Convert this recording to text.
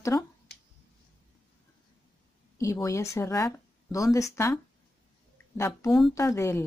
Y voy a cerrar donde está la punta del